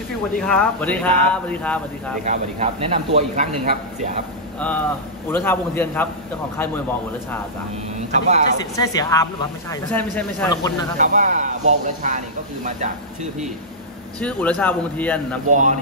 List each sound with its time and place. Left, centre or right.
0.4 s speech: centre
2.2 s a man's voice: right
4.6 s speech: centre
8.1 s a man's voice: right
8.7 s speech: centre
11.0 s a man's voice: right
14.2 s speech: centre
15.4 s a man's voice: right